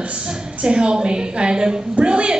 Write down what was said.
To help me. I had a brilliant.